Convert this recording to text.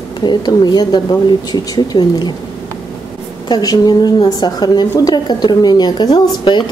Поэтому я добавлю чуть-чуть ванили. Также мне нужна сахарная пудра, которая у меня не оказалась, поэтому